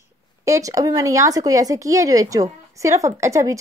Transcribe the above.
Etch अभी मैंने यहाँ से कोई ऐसे की है जो इच हो सिर्फ। अच्छा, अभी।